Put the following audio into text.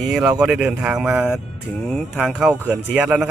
นี้เราก็ได้เดินทางมาถึงทางเข้าเขื่อนศรียัตแล้วนะ